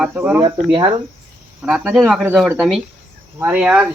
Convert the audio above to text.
વાત તો કરો. થોડી વાર તો બિહારું. રાતના છે નોકરી જવડ તમે? મારે યાર.